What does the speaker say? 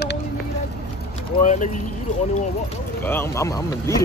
Boy, nigga, you the only one walking over there. I'm a leader.